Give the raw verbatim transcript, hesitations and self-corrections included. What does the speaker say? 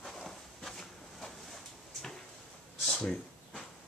Sweet.